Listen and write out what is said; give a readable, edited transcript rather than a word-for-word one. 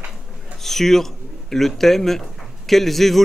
Sur le thème « Quelles évolutions